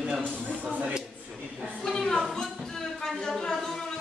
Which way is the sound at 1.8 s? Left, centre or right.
Centre.